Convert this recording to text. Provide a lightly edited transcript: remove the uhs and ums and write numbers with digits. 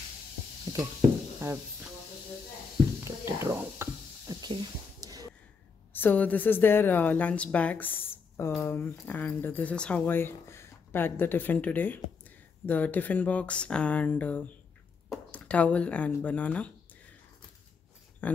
Okay, I've kept it wrong. Okay, so this is their lunch bags, and this is how I packed the tiffin today. The tiffin box and towel and banana. And